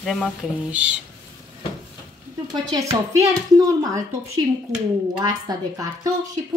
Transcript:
De măcriș. După ce s-o fiert, normal, topșim cu asta de cartofi și